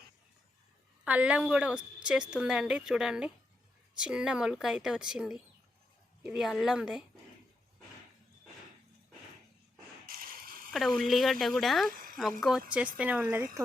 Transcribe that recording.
అల్లం కూడా వచ్చేస్తుందండి చూడండి, చిన్న మొలక అయితే వచ్చింది. ఇది అల్లందే. ఇక్కడ ఉల్లిగడ్డ కూడా మొగ్గ వచ్చేస్తూనే ఉన్నది.